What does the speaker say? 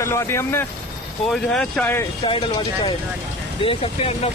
डलवा दी हमने, और जो है चाय डलवा दी, चाय देख सकते हैं।